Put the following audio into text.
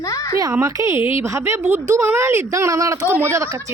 তুই আমাকে এইভাবে বুদ্ধু বানালি? দাঁড়া দাঁড়া, তোকে মজা দেখাচ্ছি।